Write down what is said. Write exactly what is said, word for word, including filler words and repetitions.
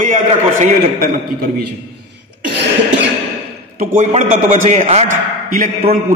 યાદ રાખો, સંયોજકતા નક્કી કરવી છે તો કોઈ પણ તત્વ છે એ આઠ ઇલેક્ટ્રોન.